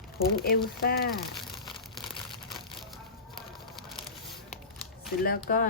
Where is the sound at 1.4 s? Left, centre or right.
Centre.